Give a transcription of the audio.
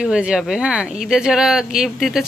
হয়ে যাবে। হ্যাঁ, ঈদে যারা গিফট দিতে।